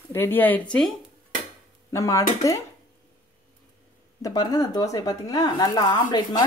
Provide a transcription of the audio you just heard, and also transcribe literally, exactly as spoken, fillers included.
Ready ஆயிடுச்சு. நம்ம அடுத்து இந்த பாருங்கள், இந்த தோசையை பார்த்தீங்களா, நல்லா ஆம்லேட் மாதிரி.